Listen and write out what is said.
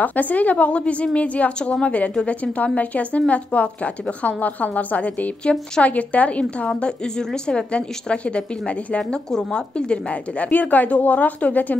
Məsələ ilə bağlı bizim mediaya açıqlama verən Dövlət İmtahan Mərkəzinin mətbuat katibi Xanlar Xanlarzadə deyib ki, şagirdlər imtahanda üzürlü səbəbdən iştirak edə bilmədiklərini quruma bildirməlidirlər. Bir qayda olaraq Dövlət